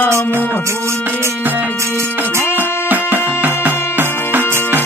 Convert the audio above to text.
होने लगे हैं।